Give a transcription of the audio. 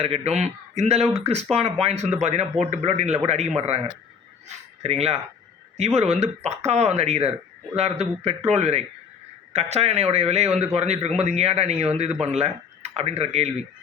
இருக்கட்டும், இந்த அளவுக்கு கிறிஸ்பான பாயிண்ட்ஸ் வந்து பார்த்தீங்கன்னா போட்டு புல்லட்டினில் போட்டு அடிக்க மாட்டுறாங்க. சரிங்களா? இவர் வந்து பக்காவாக வந்து அடிக்கிறார். உதாரணத்துக்கு பெட்ரோல் விலை, கச்சா எண்ணெயோடைய விலையை வந்து குறைஞ்சிட்டு இருக்கும்போது இங்கே ஏன்டா நீங்கள் வந்து இது பண்ணல அப்படின்ற கேள்வி.